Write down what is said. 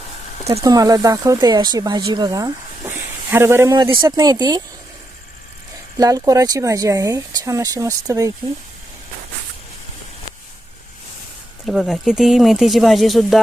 तर तुम्हाला दाखवते अशी भाजी बघा, हरभऱ्यामुळे दिसत नाही ती, लाल कोराची भाजी आहे, छान अशी मस्तपैकी. तर बघा किती मेथीची भाजी सुद्धा.